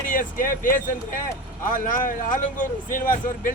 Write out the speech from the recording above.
JDSಗೆ base ಅಂದರೆ ಆಲಂಗೂರು ಶ್ರೀನಿವಾಸ್ ಅವರು.